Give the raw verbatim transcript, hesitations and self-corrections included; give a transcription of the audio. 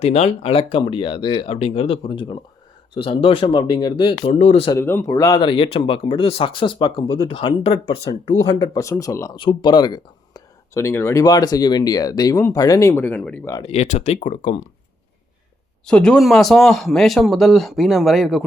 அளக்க முடியாது அப்படிங்கிறத புரிஞ்சுக்கணும். ஸோ சந்தோஷம் அப்படிங்கிறது தொண்ணூறு சதவீதம். பொருளாதார ஏற்றம் பார்க்கும்பொழுது, சக்ஸஸ் பார்க்கும்போது hundred percent, two hundred percent சொல்லலாம். சூப்பராக இருக்குது. ஸோ நீங்கள் வழிபாடு செய்ய வேண்டிய தெய்வம் பழனி முருகன் வழிபாடு ஏற்றத்தை கொடுக்கும். ஸோ ஜூன் மாதம் மேஷம் முதல் மீனம் வரை இருக்கக்கூடிய.